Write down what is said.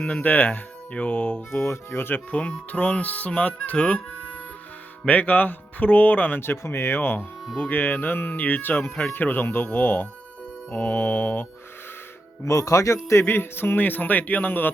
했는데 요 제품 트론스마트 메가 프로라는 제품이에요. 무게는 1.8kg 정도고 뭐 가격 대비 성능이 상당히 뛰어난 것.